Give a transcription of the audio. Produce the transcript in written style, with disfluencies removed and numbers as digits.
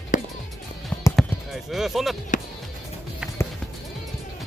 ナイス、そんな。